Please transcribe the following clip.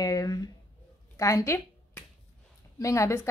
Kanti mengabe.